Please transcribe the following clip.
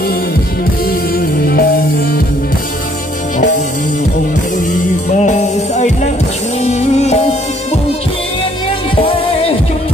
អូយបងស្អីឡើងឈឺបងជានាងស្នេហ៍។